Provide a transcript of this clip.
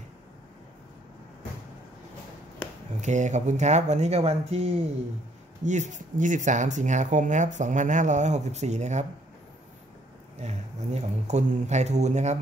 โอเคขอบคุณครับวันนี้ก็วันที่23 สิงหาคมนะครับ 2564 นะครับ วันนี้ของคุณไพฑูรย์นะครับ